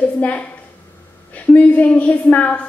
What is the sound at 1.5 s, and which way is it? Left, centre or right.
A woman's voice, left.